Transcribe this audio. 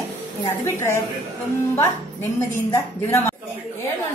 ಇನ್ನು ಅದು ಬಿಟ್ರೆ ತುಂಬಾ ನೆಮ್ಮದಿಯಿಂದ ಜೀವನ.